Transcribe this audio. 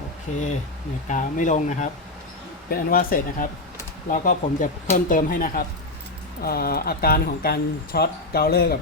โอเคเนี่ยกาวไม่ลงนะครับ เป็นอันว่าเสร็จนะครับ แล้วก็ผมจะเพิ่มเติมให้นะครับ อาการของการช็อต growler กับ